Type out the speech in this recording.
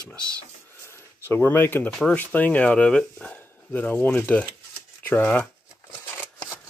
So we're making the first thing out of it that I wanted to try.